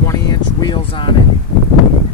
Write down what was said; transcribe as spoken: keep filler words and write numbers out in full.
twenty inch wheels on it.